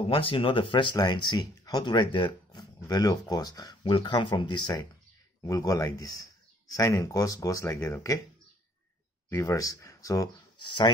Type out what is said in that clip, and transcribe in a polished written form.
Once you know the first line, see how to write the value of cos will come from this side. Will go like this. Sine and cos goes like that, okay? Reverse. So sine.